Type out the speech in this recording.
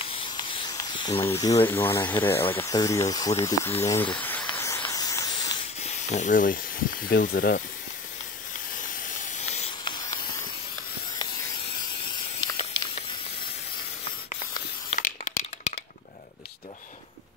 And when you do it, you want to hit it at like a 30 or 40 degree angle. That really builds it up. I'm bad at this stuff.